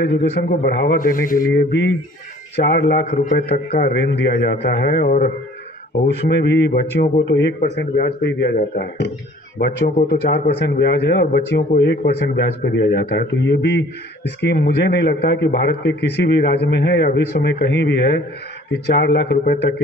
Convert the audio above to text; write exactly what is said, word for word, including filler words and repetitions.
Education को बढ़ावा देने के लिए भी चार लाख रुपए तक का ऋण दिया जाता है और उसमें भी बच्चियों को तो एक परसेंट ब्याज पे ही दिया जाता है। बच्चों को तो चार परसेंट ब्याज है और बच्चियों को एक परसेंट ब्याज पे दिया जाता है। तो ये भी स्कीम मुझे नहीं लगता है कि भारत के किसी भी राज्य में है या विश्व में कहीं भी है कि चार लाख रुपए तक।